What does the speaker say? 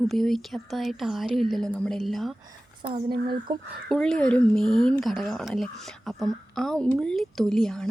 ഉപയോഗിക്കാത്തതായിട്ട് ആരുമില്ലല്ലോ. നമ്മുടെ എല്ലാ സാധനങ്ങൾക്കും ഉള്ളി ഒരു മെയിൻ ഘടകമാണല്ലേ. അപ്പം ആ ഉള്ളിത്തൊലിയാണ്.